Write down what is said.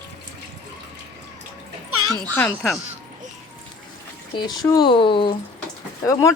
थांब थांब. येशू.